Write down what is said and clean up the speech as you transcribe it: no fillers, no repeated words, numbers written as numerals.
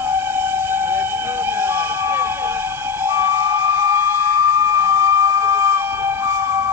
(no speech)